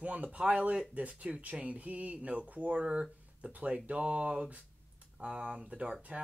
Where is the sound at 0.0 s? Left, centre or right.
Right.